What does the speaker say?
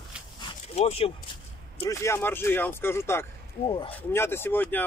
В общем, друзья моржи, я вам скажу так. У меня-то сегодня